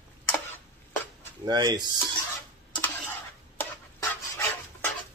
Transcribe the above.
Nice.